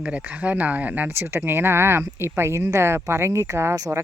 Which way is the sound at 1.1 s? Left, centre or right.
Right.